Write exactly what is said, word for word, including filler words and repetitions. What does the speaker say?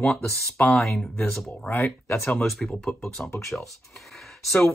Want the spine visible, right? That's how most people put books on bookshelves. So